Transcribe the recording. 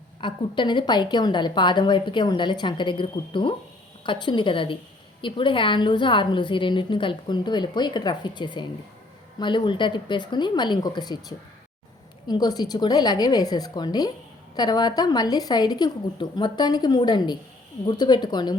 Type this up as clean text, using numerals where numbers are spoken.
ఆ కుట్టు అనేది పైకే ఉండాలి, పాదం వైపుకే ఉండాలి. చంక దగ్గర కుట్టు ఖర్చు ఉంది కదా అది. ఇప్పుడు hand loose, arm loose ఈ రెండింటిని కలుపుకుంటూ వెళ్ళిపోయి ఇక్కడ రఫ్ ఇచ్చేసేయండి. మళ్ళీ ఉల్టా తిప్పేసుకుని మళ్ళీ ఇంకొక స్టిచ్, ఇంకో స్టిచ్ కూడా ఇలాగే వేసేసుకోండి. తర్వాత మళ్ళీ సైడ్కి ఇంకో కుట్టు, మొత్తానికి మూడండి, గుర్తుపెట్టుకోండి.